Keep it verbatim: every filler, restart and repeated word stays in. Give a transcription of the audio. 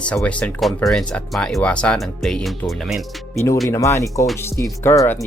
Sa Western Conference at maiwasan ang play-in tournament. Pinuri naman ni Coach Steve Kerr at ni